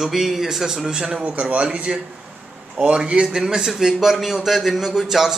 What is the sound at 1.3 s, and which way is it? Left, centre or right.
Speech, right.